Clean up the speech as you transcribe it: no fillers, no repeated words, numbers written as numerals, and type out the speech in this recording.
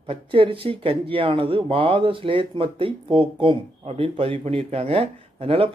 பச்சரிசி கஞ்சியானது வாத சிலேத்மத்தை போக்கும் அப்படின்னு பதிவு பண்ணியிருக்காங்க. அதனால்.